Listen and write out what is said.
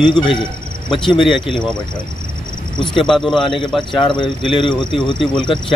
बीवी को भेजे, बच्ची मेरी अकेली वहाँ बैठे हुई। उसके बाद उन्होंने आने के बाद 4 बजे डिलीवरी होती होती बोलकर।